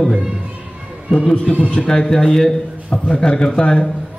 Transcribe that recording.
गए, क्योंकि उसकी कुछ शिकायतें आई है, अपना कार्यकर्ता है।